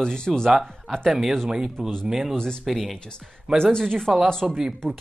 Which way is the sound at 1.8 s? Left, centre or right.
Right.